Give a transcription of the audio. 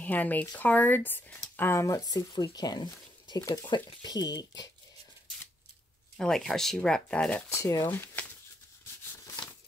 Handmade cards. Let's see if we can take a quick peek. I like how she wrapped that up too.